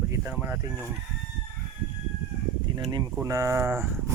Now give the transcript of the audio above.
Pakita naman natin yung tinanim ko na.